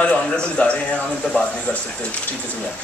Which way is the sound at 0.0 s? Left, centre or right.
Centre.